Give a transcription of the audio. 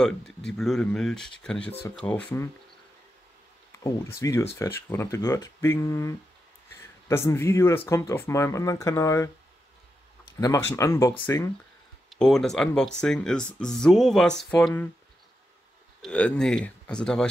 Die blöde Milch, die kann ich jetzt verkaufen. Oh, das Video ist fertig geworden, habt ihr gehört? Bing! Das ist ein Video, das kommt auf meinem anderen Kanal. Da mache ich ein Unboxing. Und das Unboxing ist sowas von... Nee, also da war ich.